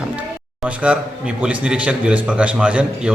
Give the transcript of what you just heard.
नमस्कार, मी पोलीस निरीक्षक धीरज प्रकाश महाजन.